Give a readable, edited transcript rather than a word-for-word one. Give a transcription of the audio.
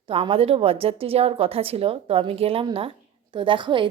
তো আমাদেরও বরযাত্রী যাওয়ার কথা ছিল, তো আমি গেলাম না। তো দেখো এই।